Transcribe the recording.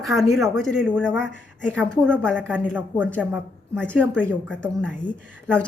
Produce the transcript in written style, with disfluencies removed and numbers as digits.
คราวนี้เราก็จะได้รู้แล้วว่าไอ้คำพูดว่าบาลกันเนี่ยเราควรจะมาเชื่อมประโยคกับตรงไหน เรา